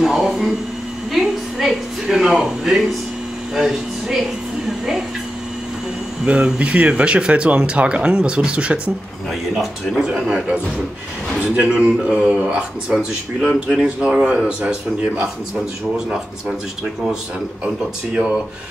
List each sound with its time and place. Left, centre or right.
0.0 s a sound: centre
3.5 s speech: centre
6.2 s speech: centre
9.3 s speech: centre
12.9 s speech: centre; by 15.2 s right